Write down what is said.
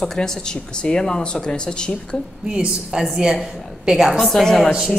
Sua criança típica. Você ia lá na sua criança típica. Isso, fazia, pegava os Quantos anos ela tinha?